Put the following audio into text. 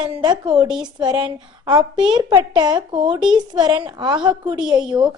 கோடீஸ்வரன். அப்பேற்பட்ட கோடீஸ்வரன் ஆகக்கூடிய யோக.